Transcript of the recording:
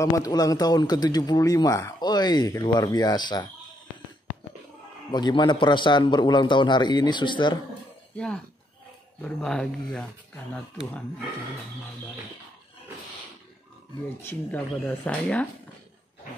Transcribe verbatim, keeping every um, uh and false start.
Selamat ulang tahun ke tujuh puluh lima. Oi, luar biasa. Bagaimana perasaan berulang tahun hari ini, Suster? Ya, berbahagia karena Tuhan itu yang Maha Baik. Dia cinta pada saya.